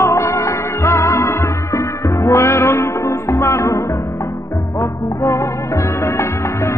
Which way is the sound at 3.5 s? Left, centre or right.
Left.